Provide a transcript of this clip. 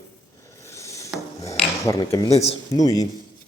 Гарний камінець. Ну і